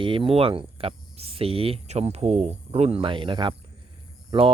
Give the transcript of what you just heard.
ม่วงกับสีชมพูรุ่นใหม่นะครับ รอ